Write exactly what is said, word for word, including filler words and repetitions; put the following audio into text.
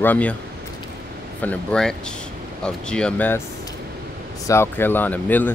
Rumya from the branch of G M S, South Carolina Midland.